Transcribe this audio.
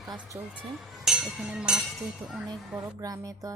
কাজ চলছে। এখানে মাঠ যেহেতু অনেক বড়, গ্রামে তো।